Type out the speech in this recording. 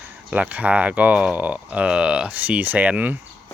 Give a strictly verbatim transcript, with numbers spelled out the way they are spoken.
ราคาก็เอ่อสี่แสน